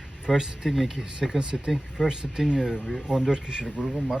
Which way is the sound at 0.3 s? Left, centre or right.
Centre.